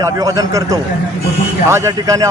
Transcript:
अभिवादन करतो. आज या ठिकाणी.